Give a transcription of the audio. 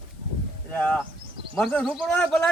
એટલે આ મરચાં શું પડવાના ભલા?